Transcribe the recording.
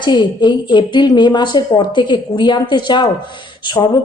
এই April May মাসের পর থেকে কুড়ি আনতে চাও, সর্ব।